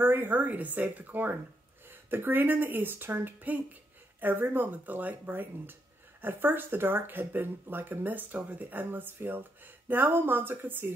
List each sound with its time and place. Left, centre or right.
0.0 s speech: right